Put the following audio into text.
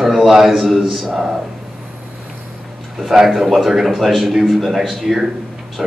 Internalizes the fact that what they're going to pledge to do for the next year. So